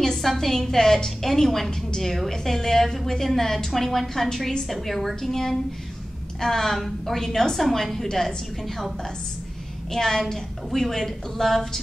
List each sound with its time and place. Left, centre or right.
0.2 s a woman's voice: centre
9.9 s a woman's voice: centre